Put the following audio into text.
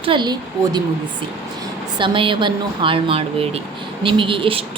ಅಷ್ಟರಲ್ಲಿ ಓದಿ ಮುಗಿಸಿ. ಸಮಯವನ್ನು ಹಾಳು ಮಾಡಬೇಡಿ. ನಿಮಗೆ ಎಷ್ಟು.